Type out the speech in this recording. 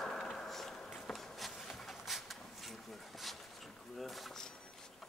Dziękuję. Dziękuję.